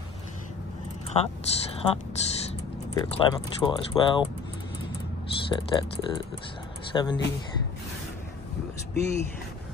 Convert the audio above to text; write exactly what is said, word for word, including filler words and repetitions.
Hot, hot. Rear climate control as well. Set that to seventy. U S B.